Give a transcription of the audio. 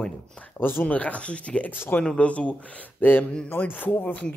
Aber so eine rachsüchtige Ex-Freundin oder so, neuen Vorwürfen.